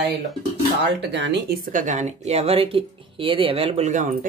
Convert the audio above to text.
Salt కానీ ఇసుక కానీ ఎవరికి ఏది అవైలబుల్గా ఉంటే.